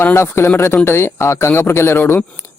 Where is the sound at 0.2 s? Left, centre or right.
Left.